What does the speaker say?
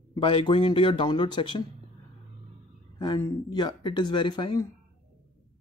by going into your download section. And yeah, it is verifying.